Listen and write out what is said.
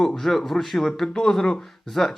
Вже вручили підозру за.